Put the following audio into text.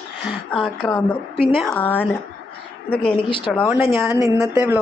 ആക്രാന്തം. പിന്നെ ആന, ഇതൊക്കെ എനിക്കിഷ്ടമുള്ള. അതുകൊണ്ടാണ് ഞാൻ ഇന്നത്തെ.